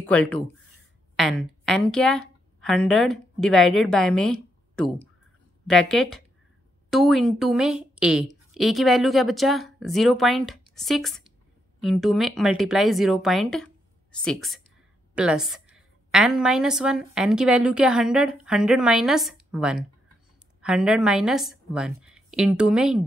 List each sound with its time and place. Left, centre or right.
0.0 s a woman's voice: centre